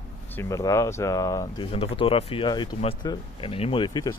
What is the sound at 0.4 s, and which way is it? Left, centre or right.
Speech, centre.